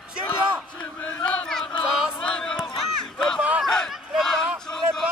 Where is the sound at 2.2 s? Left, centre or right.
Centre.